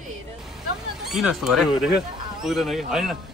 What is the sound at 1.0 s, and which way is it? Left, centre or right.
A man's voice, centre.